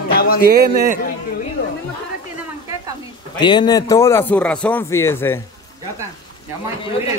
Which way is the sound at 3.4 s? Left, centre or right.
Centre.